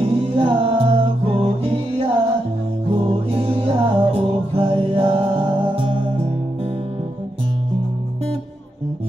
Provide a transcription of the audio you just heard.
咿呀吼咿呀吼咿呀哦嗨呀。